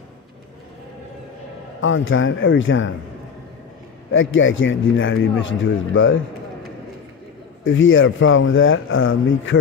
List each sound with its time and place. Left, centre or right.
1.8 s a man's voice: left
4.1 s a man's voice: left
7.6 s a man's voice: left